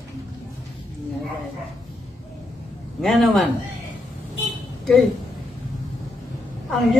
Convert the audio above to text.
Nga naman, kay ang